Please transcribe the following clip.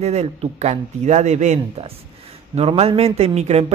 De tu cantidad de ventas. Normalmente en microempresas